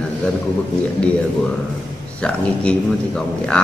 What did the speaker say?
Gần khu vực nghĩa địa của xã Nghi Kim thì có một cái ao.